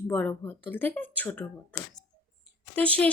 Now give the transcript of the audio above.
বড় বোতল থেকে ছোট বোতল। তো সে।